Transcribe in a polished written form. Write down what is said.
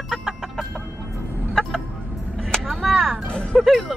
Mama.